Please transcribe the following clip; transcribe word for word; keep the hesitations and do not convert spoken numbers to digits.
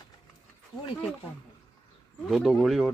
दो दो गोली और।